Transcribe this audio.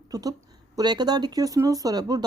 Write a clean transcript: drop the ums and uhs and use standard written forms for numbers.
Tutup buraya kadar dikiyorsunuz. Sonra buradan